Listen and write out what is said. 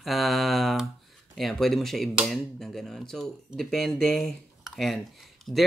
Ayan, pwede mo siya i-bend ng gano'n. So, depende. Ayan.